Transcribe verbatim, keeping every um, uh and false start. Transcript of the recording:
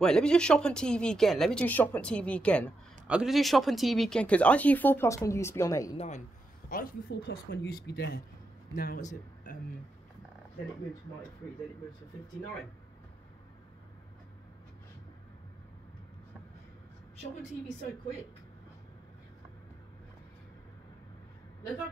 Wait, let me do shop on T V again. Let me do shop on T V again. I'm gonna do shop on T V again because I T V four plus one used to be on eighty-nine. I T V four plus one used to be there. Now is it? Um, then it moved to ninety-three. Then it moved to fifty-nine. Shop on T V so quick. Look how